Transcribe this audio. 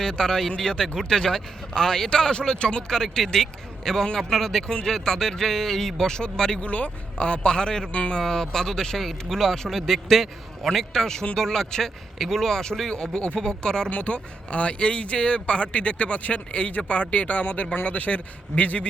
তারা ইন্ডিয়াতে ঘুরতে যায়। এটা আসলে চমৎকার একটি দিক। এবং আপনারা দেখুন যে তাদের যে এই বসত বাড়িগুলো পাহাড়ের পাদদেশে, এগুলো আসলে দেখতে অনেকটা সুন্দর লাগছে। এগুলো আসলেই উপভোগ করার মতো। এই যে পাহাড়টি দেখতে পাচ্ছেন, এই যে পাহাড়টি, এটা আমাদের বাংলাদেশের বিজিবি।